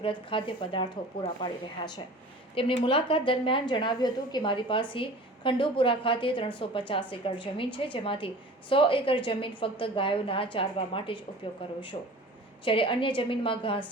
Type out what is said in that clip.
ખાદ્ય પદાર્થો પૂરા પાડી રહ્યા છે. તેમની મુલાકાત દરમિયાન જણાવ્યું હતું કે મારી પાસે ખંડુપુરા ખાતે 350 એકર જમીન છે, જેમાંથી 100 એકર જમીન ફક્ત ગાયોના ચારવા માટે જ ઉપયોગ કરું છું, જ્યારે અન્ય જમીનમાં ઘાસ.